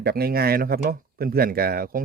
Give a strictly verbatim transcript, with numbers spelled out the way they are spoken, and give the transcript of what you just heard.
แบบง่ายๆเนาะครับเนาะเพื่อนๆก็คง